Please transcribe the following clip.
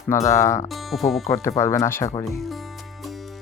আপনারা উপভোগ করতে পারবেন আশা করি।